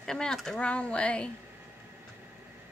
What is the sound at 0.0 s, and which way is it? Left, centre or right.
Speech, centre.